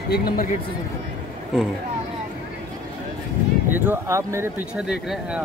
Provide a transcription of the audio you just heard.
एक number gate से शुरू करो। ये जो आप मेरे पीछे देख रहे हैं।